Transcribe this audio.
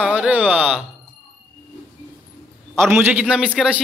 अरे वाह। और मुझे कितना मिस करा?